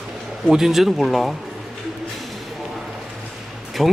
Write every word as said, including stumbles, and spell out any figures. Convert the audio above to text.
어딘지도 몰라. 경.